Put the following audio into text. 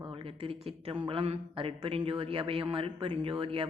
வாழ்க திருச்சிற்றம்பலம். அருட்பெருஞ்சோதி அபயம், அருட்பெருஞ்சோதி.